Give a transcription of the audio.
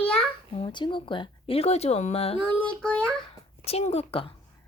어, 친구 거야. 읽어줘, 엄마. 눈이 거야? 친구 거.